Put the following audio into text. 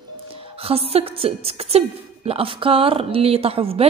خاصك تكتب الأفكار اللي طاحوا في بالك.